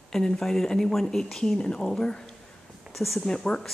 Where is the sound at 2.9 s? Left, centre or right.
Centre.